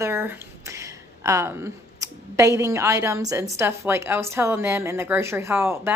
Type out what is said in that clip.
Other bathing items and stuff. Like I was telling them in the grocery haul, that